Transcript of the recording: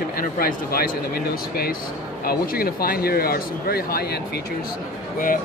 Enterprise device in the Windows space. What you're going to find here are some very high-end features. Where